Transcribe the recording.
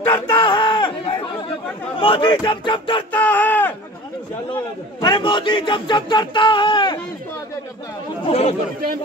डरता है मोदी, जब जब डरता है, अरे मोदी जब जब डरता है।